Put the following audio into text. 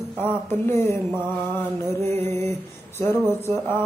आपले मान रे, सर्वच.